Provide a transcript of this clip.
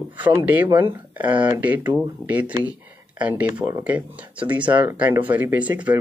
From day 1, day 2, day 3 and day 4. Okay, so these are kind of very basic where